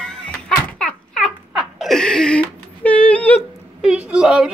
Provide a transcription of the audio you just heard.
He's laughing.